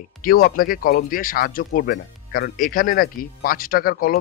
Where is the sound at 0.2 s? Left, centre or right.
Left.